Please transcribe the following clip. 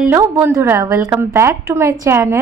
Hello বন্ধুরা, welcome back to my channel.